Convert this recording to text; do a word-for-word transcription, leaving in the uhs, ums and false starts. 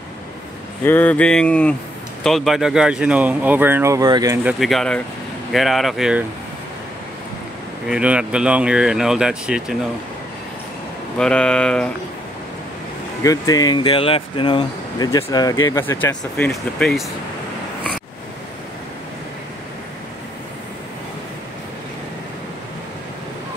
We were being told by the guards, you know, over and over again that we gotta get out of here. We do not belong here and all that shit, you know. But uh, good thing they left, you know. They just uh, gave us a chance to finish the pace.